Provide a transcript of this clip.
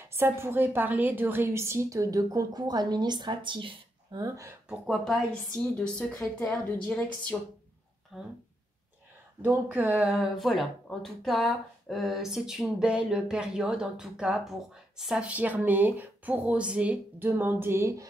Ça pourrait parler de réussite de concours administratif. Hein. Pourquoi pas ici de secrétaire de direction. Hein. Donc voilà, en tout cas, c'est une belle période, en tout cas, pour s'affirmer, pour oser demander.